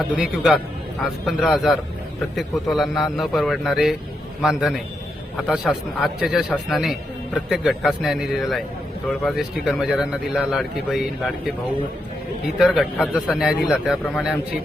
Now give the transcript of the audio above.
आधुनिक युगात आज 15,000 प्रत्येक कोतवालांना न परवडणारे मानधन आहे. आता आजच्या ज्या शासनाने प्रत्येक घटकास न्याय दिलेला आहे, जवळपास ST कर्मचाऱ्यांना दिला, लाडकी बहीण, लाडके भाऊ, इतर घटकात जसा न्याय दिला त्याप्रमाणे आमची.